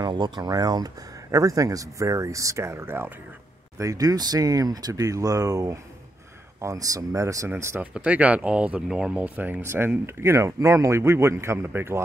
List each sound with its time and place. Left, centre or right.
0.4 s speech: right
3.7 s speech: right
7.4 s speech: right
7.8 s speech: right
9.4 s speech: right
9.7 s speech: right